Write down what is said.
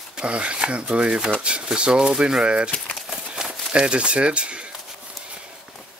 Oh, I can't believe it. This all been read, edited.